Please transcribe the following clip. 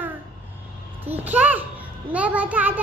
ठीक है, मैं बता।